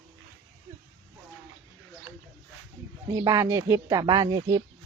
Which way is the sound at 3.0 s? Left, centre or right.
Centre.